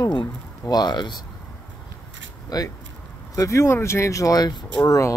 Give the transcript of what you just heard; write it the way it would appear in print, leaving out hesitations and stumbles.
Own lives. Like, so if you want to change your life or